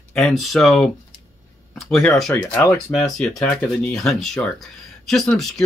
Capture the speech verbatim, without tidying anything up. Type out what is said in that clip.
And so, well, here, I'll show you. Alex Massey, Attack of the Neon Shark. Just an obscure